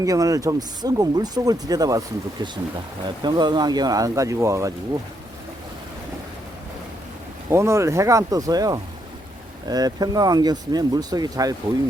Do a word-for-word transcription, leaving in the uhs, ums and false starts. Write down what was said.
안경을 좀 쓰고 물속을 들여다봤으면 좋겠습니다. 예, 편광안경을 안 가지고 와가지고 오늘 해가 안 떠서요. 에, 편광안경 쓰면 물속이 잘 보입니다.